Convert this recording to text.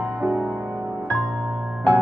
(no speech)